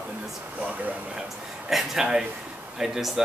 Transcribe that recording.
And just walk around my house. And I just.